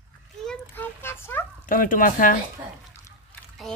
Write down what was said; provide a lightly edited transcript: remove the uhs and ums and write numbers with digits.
Tomato মাখা।